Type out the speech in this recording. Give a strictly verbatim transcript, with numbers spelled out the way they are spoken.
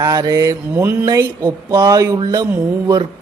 யாரு? முன்னை ஒப்பாயுள்ள மூவர்க்கும்.